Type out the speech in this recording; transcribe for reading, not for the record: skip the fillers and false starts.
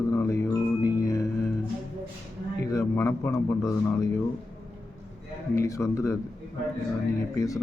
நீங்கள் இதை மனப்பாடம் பண்ணுறதுனாலையோ இங்கிலீஷ் வந்துடாது. நீங்கள் பேசுகிற.